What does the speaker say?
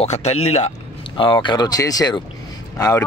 ఒక తల్లిలా ఒకరు చేశారు. ఆవిడ.